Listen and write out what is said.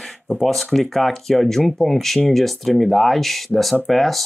Eu posso clicar aqui, ó, de um pontinho de extremidade dessa peça.